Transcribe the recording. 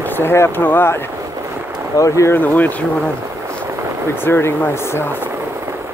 To happen a lot out here in the winter when I'm exerting myself.